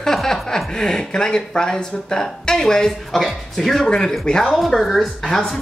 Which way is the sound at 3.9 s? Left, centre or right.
Centre.